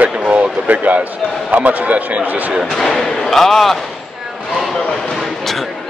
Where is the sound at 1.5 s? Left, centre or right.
Right.